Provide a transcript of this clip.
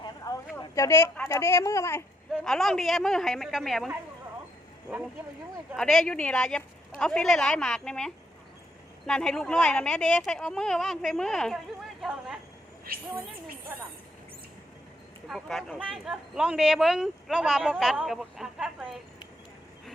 เจ้าเดเจ้าเดมือมา เอาลองเดมือให้แม่กับแม่เบิ่ง เอาเดอยู่นี่ล่ะอย่าเอาฟิหลายๆหมากได้ไหม นั่นให้ลูกน้อยนะแม่เดใส่เอามือว่างใส่มือ บ่กัดเอาสิ ลองเดเบิ่งเราว่าบ่กัดก็บ่กัด กัดไป